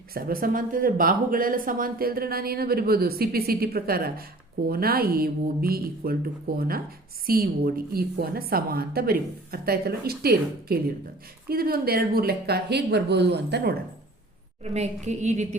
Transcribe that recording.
ಸರ್ವಸಮ ಅಂತಂದರೆ ಬಾಹುಗಳೆಲ್ಲ ಸಮ ಅಂತ ಹೇಳಿದ್ರೆ ನಾನೇನು ಬರಿಬೋದು? CPCT ಪ್ರಕಾರ ಕೋನ AOB equal to ಕೋನ COD, ಈ ಕೋನ ಸಮ ಅಂತ ಬರಿಬೋದು. ಅರ್ಥ ಆಯ್ತಲ್ಲ? ಇಷ್ಟೇ ಇರೋದು ಕೇಳಿರೋದು. ಇದ್ರದ್ದು ಒಂದು ಎರಡು ಮೂರು ಲೆಕ್ಕ ಹೇಗೆ ಬರ್ಬೋದು ಅಂತ ನೋಡೋಣ. ಪ್ರಮೇಯಕ್ಕೆ ಈ ರೀತಿ.